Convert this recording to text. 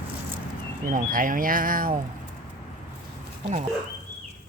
พี่น้องขายยาวๆข้างหลัง